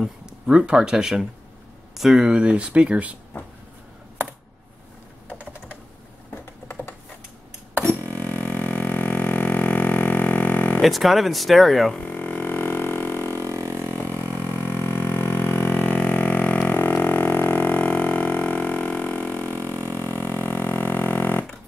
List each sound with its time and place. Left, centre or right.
0.5 s speech: centre
5.3 s typing: left
6.3 s computer keyboard: left
7.8 s a sound: right
8.3 s a sound: left
10.8 s speech: centre
12.0 s music: left
13.3 s a sound: right
14.0 s music: right
14.6 s music: left
19.5 s a sound: right
20.0 s music: left